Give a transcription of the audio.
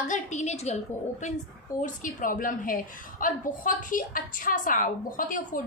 अगर teenage girl को open pores की प्रॉब्लम है और बहुत ही अच्छा सा, बहुत ही अफोर्डेबल।